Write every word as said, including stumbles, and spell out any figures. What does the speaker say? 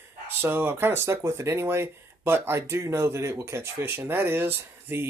So I'm kind of stuck with it anyway, but I do know that it will catch fish, and that is the